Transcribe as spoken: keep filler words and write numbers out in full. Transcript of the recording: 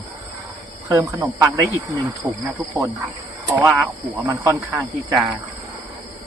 เพิ่มขนมปังได้อีกหนึ่งถุงนะทุกคน เพราะว่าหัวมันค่อนข้างที่จะ